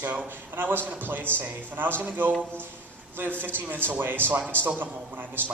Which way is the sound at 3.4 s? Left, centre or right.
Right.